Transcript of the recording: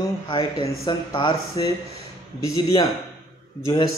High tension तार से बिजलियां जो है।